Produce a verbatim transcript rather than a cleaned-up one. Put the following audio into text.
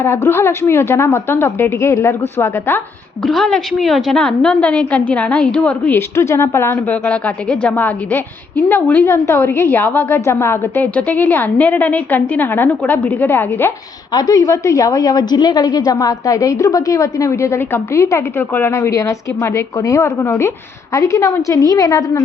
ಗೃಹಲಕ್ಷ್ಮಿ ಯೋಜನಾ ಮತ್ತೊಂದು ಅಪ್ಡೇಟಿಗೆ ಎಲ್ಲರಿಗೂ ಸ್ವಾಗತ. ಗೃಹಲಕ್ಷ್ಮಿ ಯೋಜನಾ ಹನ್ನೊಂದನೇ ಕಂತಿನ ಹಣ ಇದುವರೆಗೂ ಎಷ್ಟು ಜನ ಫಲಾನುಭವಿಗಳ ಖಾತೆಗೆ ಜಮಾ ಆಗಿದೆ, ಇನ್ನು ಉಳಿದಂಥವರಿಗೆ ಯಾವಾಗ ಜಮಾ ಆಗುತ್ತೆ, ಜೊತೆಗೆ ಇಲ್ಲಿ ಹನ್ನೆರಡನೇ ಕಂತಿನ ಹಣನೂ ಕೂಡ ಬಿಡುಗಡೆ ಆಗಿದೆ, ಅದು ಇವತ್ತು ಯಾವ ಯಾವ ಜಿಲ್ಲೆಗಳಿಗೆ ಜಮಾ ಆಗ್ತಾ ಇದೆ, ಇದ್ರ ಬಗ್ಗೆ ಇವತ್ತಿನ ವಿಡಿಯೋದಲ್ಲಿ ಕಂಪ್ಲೀಟ್ ಆಗಿ ತಿಳ್ಕೊಳ್ಳೋಣ. ವಿಡಿಯೋನ ಸ್ಕಿಪ್ ಮಾಡದೆ ಕೊನೆಯವರೆಗೂ ನೋಡಿ. ಅದಕ್ಕಿಂತ ಮುಂಚೆ ನೀವೇನಾದರೂ ನನ್ನ